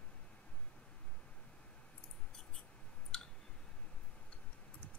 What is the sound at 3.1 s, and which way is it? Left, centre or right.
Clicking, centre.